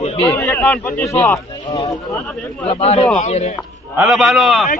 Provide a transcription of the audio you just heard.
51, 2500. હાલો બાલો.